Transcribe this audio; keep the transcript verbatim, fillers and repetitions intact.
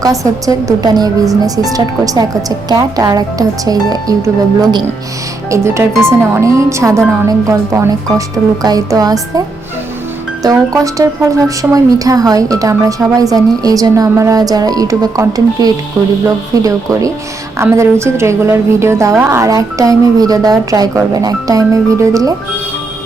Focus হচ্ছে দুটা নিয়ে বিজনেস স্টার্ট করছে, এক হচ্ছে ক্যাট আর একটা হচ্ছে এই যে ইউটিউবে ব্লগিং। এই দুটার পিছনে অনেক সাধনা, অনেক গল্প, অনেক কষ্ট লুকায়িত আছে। তো কষ্টের ফল সবসময় মিঠা হয়, এটা আমরা সবাই জানি। এই জন্য আমরা যারা ইউটিউবে কন্টেন্ট ক্রিয়েট করি, ব্লগ ভিডিও করি, আমাদের উচিত রেগুলার ভিডিও দেওয়া আর এক টাইমে ভিডিও দেওয়া ট্রাই করবেন। এক টাইমে ভিডিও দিলে।